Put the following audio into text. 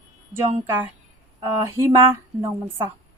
jong ka Hima Nongmynsaw.